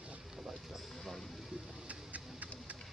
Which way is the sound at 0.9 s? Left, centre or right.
Centre.